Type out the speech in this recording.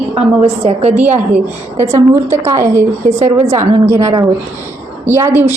अमावस्या कधी आहे, त्याचा मुहूर्त काय आहे, हे सर्व जाणून घेणार आहोत. या दिवशी.